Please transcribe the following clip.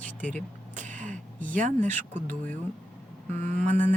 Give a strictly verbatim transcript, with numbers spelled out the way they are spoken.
Чотири. Я не шкодую. У мене.